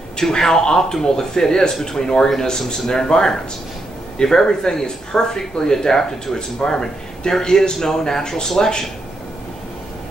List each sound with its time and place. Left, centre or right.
0.2 s speech: centre